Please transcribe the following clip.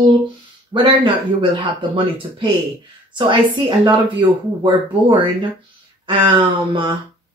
Whether or not you will have the money to pay. So I see a lot of you who were born